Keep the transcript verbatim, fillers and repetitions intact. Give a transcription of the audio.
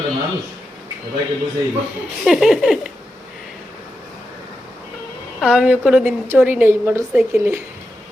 মানুষ সবাইকে বুঝাই। আমিও কোনোদিন চড়ি নেই মোটর সাইকেলে।